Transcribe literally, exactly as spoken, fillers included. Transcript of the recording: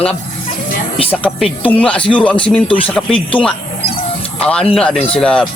Mga isa ka pigtunga siguro ang simento, isa ka pigtunga. Ana din sila.